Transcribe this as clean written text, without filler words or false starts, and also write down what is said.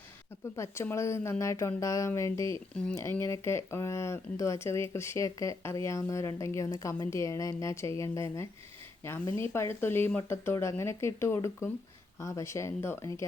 അപ്പോൾ പച്ചമുളക് നന്നായിട്ടുണ്ടാകാൻ വേണ്ടി ഇങ്ങനെയൊക്കെ എന്തുവാ ചെറിയ കൃഷിയൊക്കെ അറിയാവുന്നവരുണ്ടെങ്കിൽ ഒന്ന് കമൻറ്റ് ചെയ്യണേ, എന്നാ ചെയ്യേണ്ടതെന്ന്. ഞാൻ പിന്നെ ഈ പഴത്തൊലി, മുട്ടത്തോട് അങ്ങനെയൊക്കെ ഇട്ട് കൊടുക്കും. പക്ഷേ എന്തോ എനിക്ക്.